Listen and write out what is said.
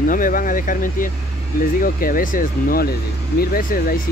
No me van a dejar mentir, les digo que a veces no, les digo. Mil veces ahí sí.